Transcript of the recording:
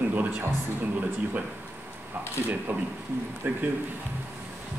更多的巧思，更多的机会。好，谢谢 Toby。 Thank you.